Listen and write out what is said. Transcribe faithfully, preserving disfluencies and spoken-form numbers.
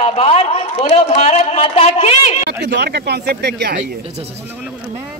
बार बोलो भारत माता की। आपके द्वार का कॉन्सेप्ट है क्या है ये? मैं।